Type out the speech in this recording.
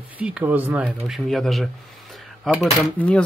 Фиг его знает. В общем, я даже об этом не